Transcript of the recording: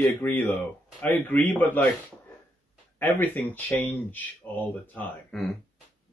Agree though. I agree, but like everything change all the time.